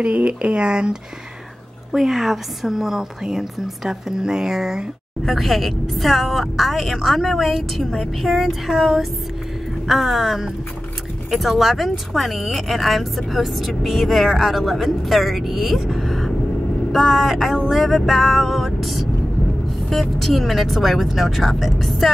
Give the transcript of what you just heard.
And we have some little plants and stuff in there. Okay, so I am on my way to my parents' house. It's 11:20 and I'm supposed to be there at 11:30, but I live about 15 minutes away with no traffic. So